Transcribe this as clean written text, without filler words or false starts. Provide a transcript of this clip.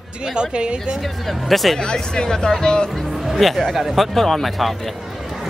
Do you need help carrying anything? That's it. Yeah. Here, I got it. Put on my top, yeah.